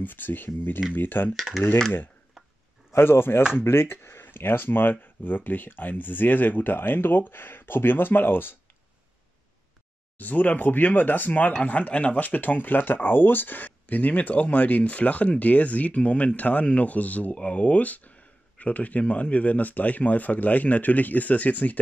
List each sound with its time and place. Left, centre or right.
0.0 s speech: left
1.3 s speech: centre
2.4 s a sound: centre
2.9 s speech: left
10.1 s speech: left